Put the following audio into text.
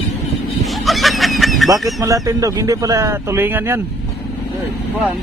Bakit malatindog? Hindi pala tulingan yan.